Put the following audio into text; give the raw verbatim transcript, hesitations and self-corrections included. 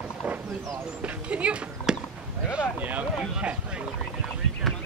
Can you? Yeah. You can.